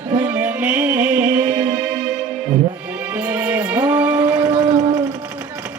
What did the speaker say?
में रहते हो।